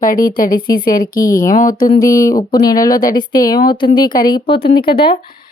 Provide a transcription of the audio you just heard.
పడి తడిసేసరికి ఏమవుతుంది? ఉప్పు నీళ్ళలో తడిస్తే ఏమవుతుంది? కరిగిపోతుంది కదా.